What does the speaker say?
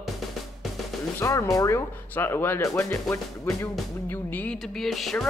I'm sorry, Mario. So when you need to be a sheriff.